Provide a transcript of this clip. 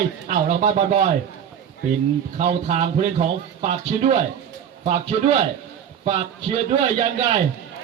เอาเราบ้านบอลบอย เป็นเข้าทางผู้เล่นของฝากเชียร์ด้วย ฝากเชียร์ด้วย ฝากเชียร์ด้วยยังไง